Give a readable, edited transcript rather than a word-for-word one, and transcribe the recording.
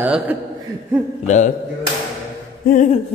Được. Được.